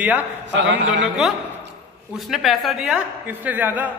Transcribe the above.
दिया और हम दोनों को उसने पैसा दिया, इससे ज्यादा।